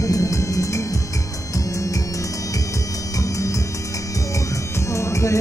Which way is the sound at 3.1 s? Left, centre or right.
Left.